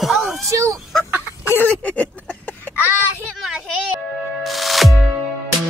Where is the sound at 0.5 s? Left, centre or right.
Right.